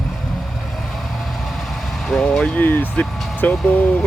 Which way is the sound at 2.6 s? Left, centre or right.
Left.